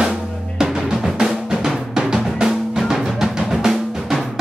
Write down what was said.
(no speech)